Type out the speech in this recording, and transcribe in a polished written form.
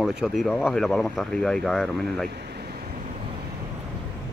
Le echó tiro abajo y la paloma está arriba ahí, caballero. Mírenla ahí.